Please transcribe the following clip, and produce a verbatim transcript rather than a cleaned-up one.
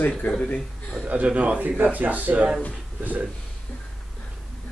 Acre, did he? I, I don't know. I think that is. Uh, there's a,